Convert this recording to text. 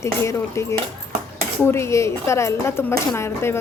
ರೋಟಿಗೆ, ಪೂರಿಗೆ ಈ ಥರ ಎಲ್ಲ ತುಂಬ ಚೆನ್ನಾಗಿರುತ್ತೆ. ಇವಾಗ.